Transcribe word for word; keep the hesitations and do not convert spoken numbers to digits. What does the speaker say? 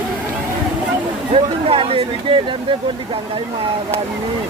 Etingaleli ke dembe kolika ngai mwathani.